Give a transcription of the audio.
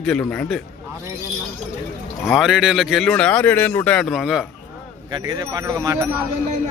వెళ్ళి ఉన్నాయి అంటే 6-7 ఏళ్ళకి వెళ్ళి ఉండే 6-7 ఏళ్ళు ఉంటాయి అంటున్నావు. గట్టిగా చెప్పండి ఒక మాట.